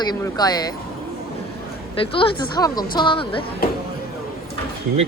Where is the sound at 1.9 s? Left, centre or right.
Left.